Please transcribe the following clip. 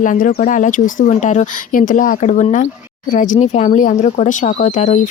అందరూ కూడా అలా చూస్తూ ఉంటారు. ఇంతలో అక్కడ ఉన్న రజనీ ఫ్యామిలీ అందరూ కూడా షాక్ అవుతారు.